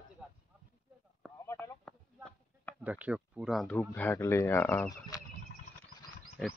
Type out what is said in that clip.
देखियो पूरा धूप भए गेलै आब।